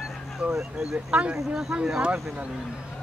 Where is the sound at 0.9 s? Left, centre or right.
Right.